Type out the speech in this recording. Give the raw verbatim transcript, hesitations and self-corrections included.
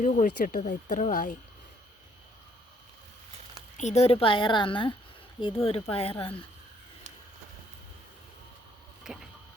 കുഴിച്ചിട്ടത് ഇത്രയായി. ഇതൊരു പയറാണ്, ഇതും ഒരു പയറാണ്. ഓക്കെ.